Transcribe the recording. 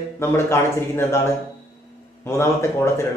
നമ്മൾ കാണിച്ചിരിക്കുന്നത് എന്താണ്? മൂന്നാമത്തെ കോളത്തിലുള്ള